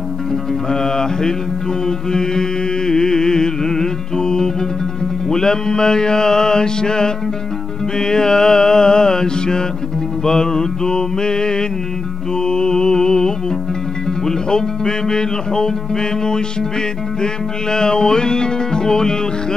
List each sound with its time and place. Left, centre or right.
0.7 s music: left